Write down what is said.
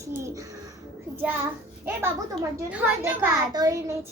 যা। এ বাবু, তোমার জন্য ধন্যবাদ। আতর এনেছি।